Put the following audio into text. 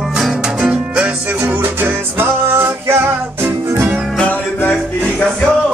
De seguro que es magia, no hay otra explicación.